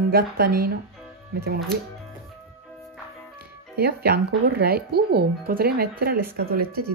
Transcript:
Un gattanino, mettiamolo qui. E a fianco vorrei, potrei mettere le scatolette di